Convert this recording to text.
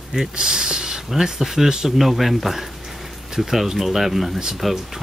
It's the 1st of November 2011 and it's about